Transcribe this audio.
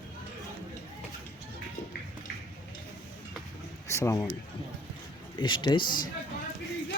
আসসালামু আলাইকুম। স্টেজ।